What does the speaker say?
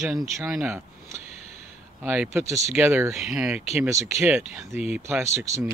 China. I put this together, it came as a kit, the plastics and